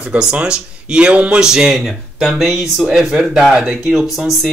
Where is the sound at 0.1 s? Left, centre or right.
Centre.